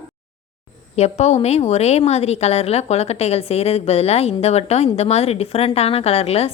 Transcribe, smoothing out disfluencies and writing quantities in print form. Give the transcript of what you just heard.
எப்போவுமே ஒரே மாதிரி கலரில் கொழுக்கட்டைகள் செய்கிறதுக்கு பதிலாக இந்த வட்டம் இந்த மாதிரி டிஃப்ரெண்ட்டான கலரில்.